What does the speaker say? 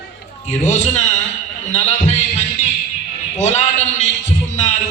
ఈ రోజున 40 మంది కోలాటం నేర్చుకున్నారు.